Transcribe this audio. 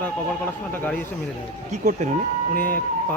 Cover করার সময় একটা গাড়ি এসে মেরে দেয়। কি করতেন উনি? উনি।